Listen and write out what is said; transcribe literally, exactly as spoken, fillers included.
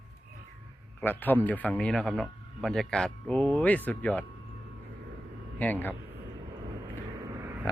กระท่อมอยู่ฝั่งนี้นะครับเนาะบรรยากาศโอ้ยสุดยอด แห้งครับ